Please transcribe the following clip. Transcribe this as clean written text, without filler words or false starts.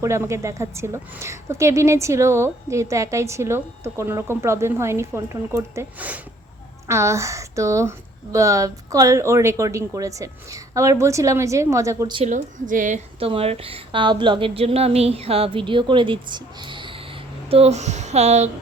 করে আমাকে দেখাচ্ছিল। তো কেবিনে ছিল ও, যেহেতু একাই ছিল, তো কোনো রকম প্রবলেম হয়নি ফোন টোন করতে। তো কল ওর রেকর্ডিং করেছে। আবার বলছিলাম যে মজা করছিল যে তোমার ব্লগের জন্য আমি ভিডিও করে দিচ্ছি। তো।